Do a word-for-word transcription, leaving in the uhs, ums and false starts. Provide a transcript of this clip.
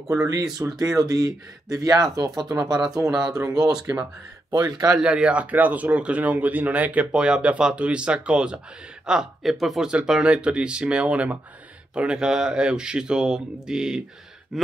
Quello lì sul tiro di Deviato ha fatto una paratona a Dragowski, ma poi il Cagliari ha creato solo l'occasione con Godin, non è che poi abbia fatto chissà cosa. Ah, e poi forse il pallonetto di Simeone, ma il pallone che è uscito di